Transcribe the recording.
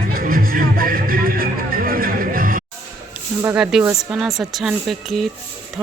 बघा, दिवस पण असा छानपैकी.